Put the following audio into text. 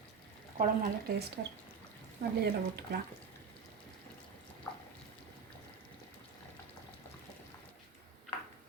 குழம்பு நல்லா டேஸ்ட்டாக இருக்கும். மல்லி இலை போட்டுக்கலாம்.